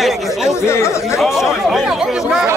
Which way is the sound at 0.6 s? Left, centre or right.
Left.